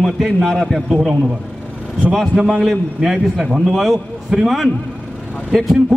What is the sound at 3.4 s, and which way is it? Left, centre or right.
Speech, centre.